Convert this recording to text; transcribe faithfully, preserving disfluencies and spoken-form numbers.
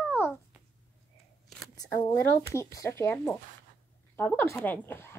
It's a little Peep stuffed animal. Bubblegum scented.